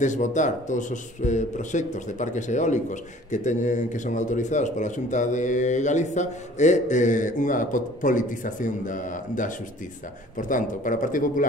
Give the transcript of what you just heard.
Desbotar todos os proxectos de parques eólicos que son autorizados pola Xunta de Galiza e unha politización da xustiza. Por tanto, para o Partido Popular.